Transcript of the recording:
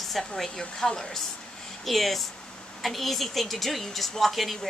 Separate your colors is an easy thing to do. You just walk anywhere.